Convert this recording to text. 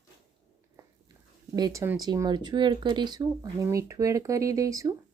2 ચમચી મરચું એડ કરીશું અને મીઠું એડ કરી દઈશું.